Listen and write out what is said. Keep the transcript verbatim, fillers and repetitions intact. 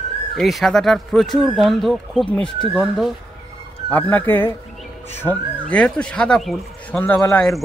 এই সাদাটার প্রচুর গন্ধ, খুব মিষ্টি গন্ধ। আপনাকে যেহেতু সাদা ফুল, সন্ধ্যাবেলা এর।